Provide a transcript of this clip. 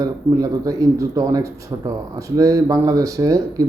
কুমিল্লাতে তো ইন্দু তো অনেক ছোট। আসলে বাংলাদেশে কি।